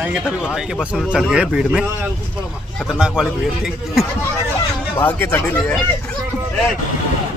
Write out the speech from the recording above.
आएंगे तभी भाग के बस में चढ़ गए। भीड़ में खतरनाक वाली भीड़ थी, भाग के चढ़ लिए।